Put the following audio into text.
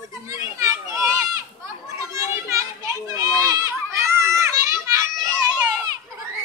બાપુ તમારી માથે.